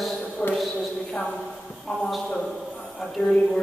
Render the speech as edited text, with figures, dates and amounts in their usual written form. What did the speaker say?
Of course, has become almost a dirty word.